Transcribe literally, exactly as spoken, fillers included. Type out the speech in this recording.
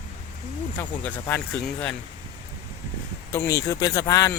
อู้ทางคุณกับสะพานขึงกัน ตรงนี้คือเป็นสะพาน